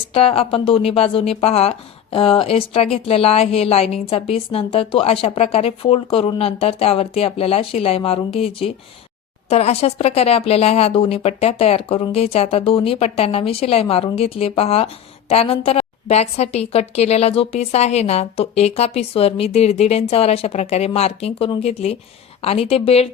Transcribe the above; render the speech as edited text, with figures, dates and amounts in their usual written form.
Extra आपण दोन्ही बाजूने पहा एक्स्ट्रा घेतलेला आहे लायनिंगचा पीस. नंतर तो अशा प्रकारे फोल्ड करून नंतर त्यावरती आपल्याला शिलाई मारून घ्यायची. तर अशाच प्रकारे आपल्याला ह्या दोन्ही पट्ट्या तयार करून घ्यायच्या. आता दोन्ही पट्ट्यांना मी शिलाई मारून घेतली पहा. त्यानंतर बॅगसाठी कट केलेला जो पीस आहे ना, तो एका पीसवर मी 1.5-1.5 इंचावर अशा प्रकारे मार्किंग करून घेतली आणि ते बेल्ट.